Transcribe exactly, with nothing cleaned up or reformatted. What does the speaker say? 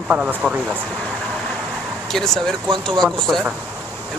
Para las corridas. ¿Quieres saber cuánto va a costar? ¿Cuánto cuesta? El